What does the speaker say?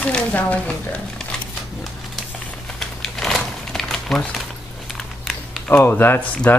Is alligator. What? Oh, that's